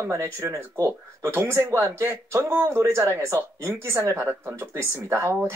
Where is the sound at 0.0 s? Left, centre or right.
Right.